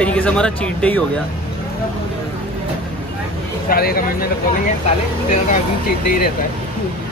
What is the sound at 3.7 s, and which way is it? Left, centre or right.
Speech, left.